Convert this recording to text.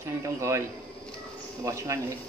ឆ្ងាញ់ចុងក្រោយរបស់ឆ្ងាញ់នេះ។